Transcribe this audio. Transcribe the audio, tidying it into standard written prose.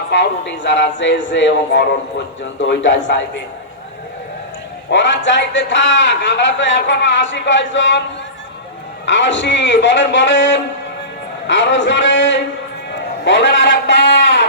পাউরুটি যারা চেয়েছে ও মরণ পর্যন্ত ওইটাই চাইবে। ওরা চাইতে থাক, আমরা তো এখনো 80 কয়জন? 80। বলেন বলেন আরো জোরে বলেন আর একবার।